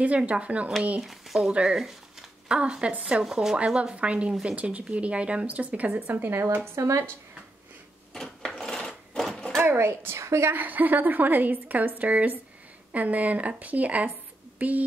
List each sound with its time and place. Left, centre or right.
0.2 s speech: right
3.3 s speech: centre
3.5 s speech: right
6.1 s speech: right
6.6 s speech: right
8.1 s a sound: centre
8.5 s filing: centre
9.6 s a woman's voice: right
10.5 s a woman's voice: right